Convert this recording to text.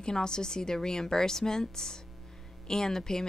You can also see the reimbursements and the payment.